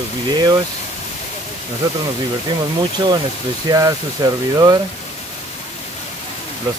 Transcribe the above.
Videos. Nosotros nos divertimos mucho, en especial su servidor. Los